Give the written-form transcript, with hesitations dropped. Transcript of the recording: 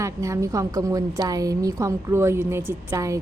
นะคะมีความกังวลใจ มีความกลัวอยู่ในจิตใจ